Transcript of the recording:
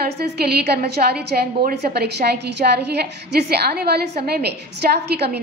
Nurses के लिए कर्मचारी चयन बोर्ड से परीक्षाएं की जा रही है, जिससे आने वाले समय में स्टाफ की कमी।